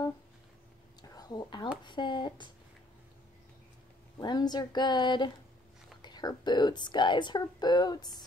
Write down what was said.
Her whole outfit. Limbs are good. Look at her boots, guys, her boots.